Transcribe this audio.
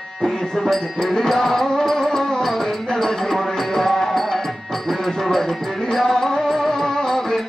பேசுவது கிளியா வெண்ணரசி முறையா, பேசுவது கிளியா.